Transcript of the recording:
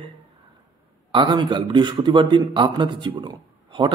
আগামীকাল বৃহস্পতিবার দিন আপনাদের জীবনেও হঠাৎ।